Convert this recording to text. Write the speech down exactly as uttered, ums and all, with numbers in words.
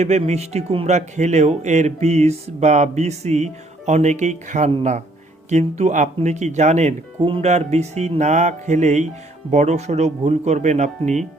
ভেবে মিষ্টি কুমড়া খেলেও এর বীজ বা বিচি অনেকেই খান না। কিন্তু আপনি কি জানেন, কুমড়ার বিচি না খেলেই বড়সড় ভুল করবেন আপনি।